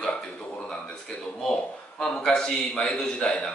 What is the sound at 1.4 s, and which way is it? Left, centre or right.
Speech, centre.